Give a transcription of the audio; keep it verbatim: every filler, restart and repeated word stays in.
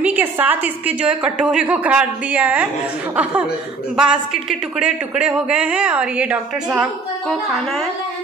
के साथ इसके जो है कटोरे को काट दिया है, बास्केट के टुकड़े टुकड़े हो गए हैं। और ये डॉक्टर साहब को खाना है।